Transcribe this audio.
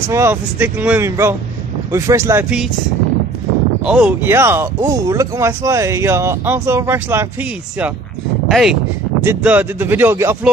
Well for sticking with me, bro. We fresh like peach. Oh yeah. Ooh, look at my swag, yeah. I'm so fresh like peach, yeah. Hey, did the video get uploaded?